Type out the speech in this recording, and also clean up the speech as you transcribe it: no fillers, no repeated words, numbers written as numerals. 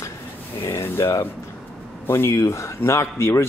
And when you knock the original